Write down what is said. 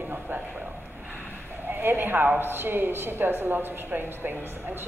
Not that well. Anyhow, she does a lot of strange things, and she